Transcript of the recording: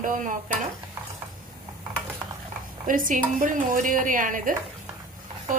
നോക്കണം. ഒരു സിമ്പിൾ മോരുകറിയാണിത്.